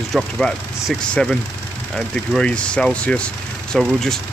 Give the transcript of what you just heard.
Dropped about 6-7 degrees Celsius, so we'll just